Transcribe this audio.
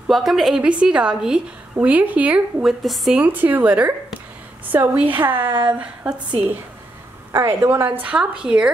Welcome to ABC Doggy. We're here with the Sing 2 litter. So we have, let's see. All right, the one on top here.